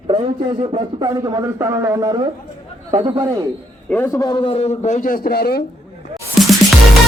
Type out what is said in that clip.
Drive చేసి ప్రస్తుతానికి మొదటి స్థానంలో ఉన్నారు. తదుపరి యేసుబాబు గారు డ్రైవ్ చేస్తున్నారు.